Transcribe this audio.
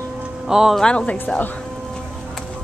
Oh, I don't think so.